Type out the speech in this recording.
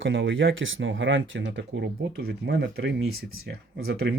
Виконали якісно, гарантія на таку роботу від мене 3 місяці. За 3